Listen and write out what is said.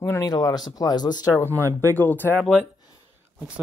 I'm going to need a lot of supplies. Let's start with my big old tablet. Looks